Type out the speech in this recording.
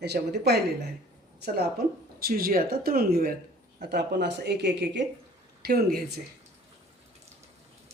याच्यामध्ये पाहिलेलं आहे. चला, आपण चुजी आता तळून घेऊयात. आता आपण असं एक एक एक एक ठेवून घ्यायचे.